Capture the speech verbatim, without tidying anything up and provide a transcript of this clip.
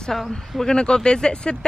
So we're gonna go visit Sebastian.